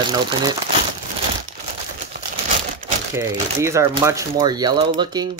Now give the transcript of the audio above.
And open it. Okay, these are much more yellow looking.